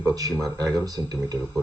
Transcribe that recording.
বিপদসীমার 11 সেন্টিমিটার উপরে।